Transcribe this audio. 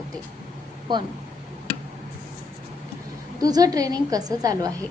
होते. पण. तुझं ट्रेनिंग कसं चालू आहे?